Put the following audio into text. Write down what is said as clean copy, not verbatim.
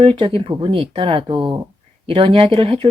효율적인 부분이 있더라도 이런 이야기를 해줄